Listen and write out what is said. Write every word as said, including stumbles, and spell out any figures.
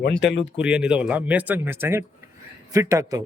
ಒಂಟೆಲ್ಲದ ಕುರಿ ಏನಿದಾವಲ್ಲ, ಮೇಯ್ಸ್ದಂಗೆ ಮೇಯ್ಸ್ದಂಗೆ ಫಿಟ್ ಆಗ್ತವೆ.